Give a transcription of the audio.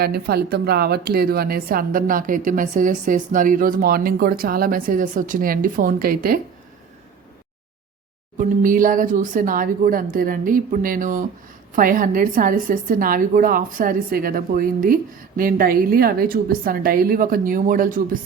కానీ ఫలితం రావట్లేదు అనేసి అందరు నాకైతే మెసేజెస్ చేస్తున్నారు. ఈరోజు మార్నింగ్ కూడా చాలా మెసేజెస్ వచ్చినాయండి ఫోన్కి అయితే. ఇప్పుడు మీలాగా చూస్తే నావి కూడా అంతేనండి. ఇప్పుడు నేను 500 శారీస్ తెస్తే నావి కూడా హాఫ్ శారీసే కదా పోయింది. నేను డైలీ అవే చూపిస్తాను, డైలీ ఒక న్యూ మోడల్ చూపిస్తాను.